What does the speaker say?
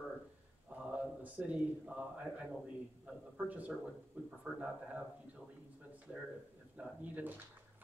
The city. I know the purchaser would prefer not to have utility easements there if not needed.